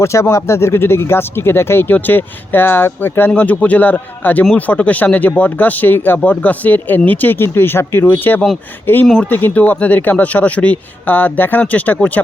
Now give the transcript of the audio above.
করছে। এবং আপনাদেরকে যদি গাছটিকে দেখাই, এটি হচ্ছে কেরানীগঞ্জ উপজেলার যে মূল ফটকের সামনে যে বটগাছ, সেই বটগাছের নিচেই কিন্তু এই সাপটি রয়েছে। এবং এই মুহূর্তে কিন্তু আপনাদেরকে আমরা সরাসরি দেখানোর চেষ্টা করছি।